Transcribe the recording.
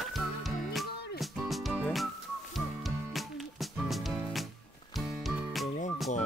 え？なんか。